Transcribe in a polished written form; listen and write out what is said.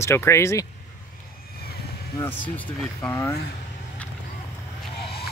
Still crazy? Well, it seems to be fine.